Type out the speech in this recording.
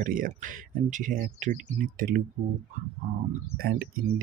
Career, and she acted in Telugu and Hindi.